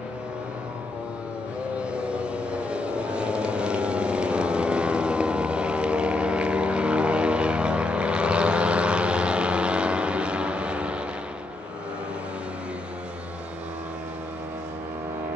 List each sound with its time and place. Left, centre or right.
1.9 s vehicle: right